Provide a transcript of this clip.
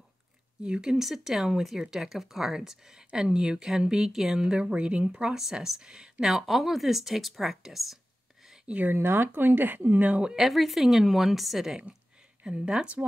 You can sit down with your deck of cards and you can begin the reading process. Now, all of this takes practice. You're not going to know everything in one sitting. And that's why